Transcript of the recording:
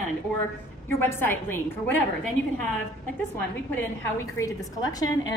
or your website link or whatever. Then you can have, like this one, we put in how we created this collection.